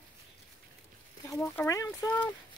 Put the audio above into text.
Y'all walk around some?